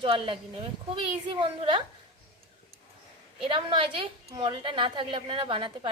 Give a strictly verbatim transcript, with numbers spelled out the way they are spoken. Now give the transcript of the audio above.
জল লাগিয়ে নেবেন। খুবই ইজি বন্ধুরা, এরম নয় যে মলটা না থাকলে আপনারা বানাতে পারবেন।